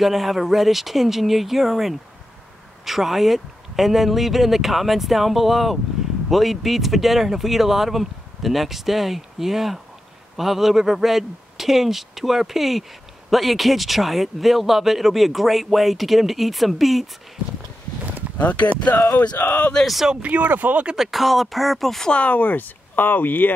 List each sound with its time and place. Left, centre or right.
0.0 s speech: centre
18.4 s speech: left
20.1 s speech: right
20.8 s speech: centre
22.1 s speech: left